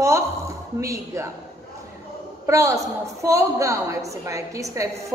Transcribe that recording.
Formiga. Próximo, fogão. Aí você vai aqui e escreve.